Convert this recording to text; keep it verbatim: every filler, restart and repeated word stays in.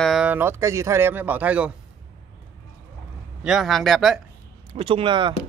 Nó cái gì thay em bảo thay rồi nhá, hàng đẹp đấy. Nói chung là.